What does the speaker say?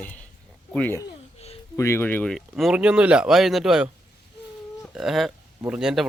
കുഴിയാ, കുഴി കുഴി കുഴി. മുറിഞ്ഞൊന്നുമില്ല. വാ, എഴുന്നേറ്റ് വായോ. മുറിഞ്ഞെന്റെ.